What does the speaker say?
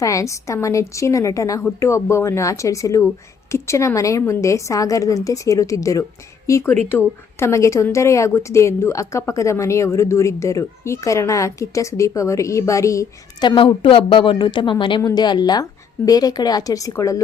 Fans ತಮ್ಮ ನೆಚ್ಚಿನ ನಟನ ಹುಟ್ಟುಹಬ್ಬವನ್ನು ಆಚರಿಸಲು ಕಿಚ್ಚನ ಮನೆಯ ಮುಂದೆ ಸಾಗರದಂತೆ ಸೇರುತ್ತಿದ್ದರು. ಈ ಕುರಿತು ತಮಗೆ ತೊಂದರೆಯಾಗುತ್ತಿದೆ ಎಂದು ಅಕ್ಕಪಕ್ಕದ ಮನೆಯವರು ದೂರಿದ್ದರು. ಈ ಕಾರಣ ಕಿಚ್ಚ ಸುದೀಪ್ ಅವರು ಈ ಬಾರಿ ತಮ್ಮ ಹುಟ್ಟುಹಬ್ಬವನ್ನು ತಮ್ಮ ಮನೆ ಮುಂದೆ ಅಲ್ಲ, ಬೇರೆ ಕಡೆ ಆಚರಿಸಿಕೊಳ್ಳಲು.